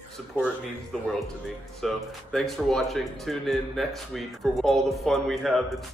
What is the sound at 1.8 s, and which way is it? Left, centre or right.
Speech, centre.